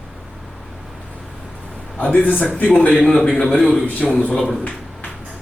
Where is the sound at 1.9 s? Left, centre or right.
Left.